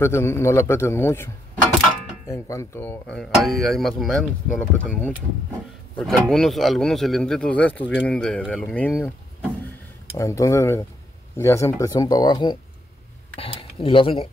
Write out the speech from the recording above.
No la aprieten mucho. En cuanto ahí más o menos, no lo aprieten mucho, porque algunos cilindritos de estos vienen de aluminio. Entonces, miren, le hacen presión para abajo y lo hacen.